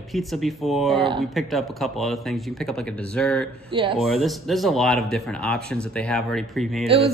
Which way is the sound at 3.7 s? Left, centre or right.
Centre.